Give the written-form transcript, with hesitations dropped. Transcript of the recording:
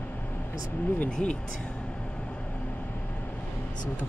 It's moving heat. So we can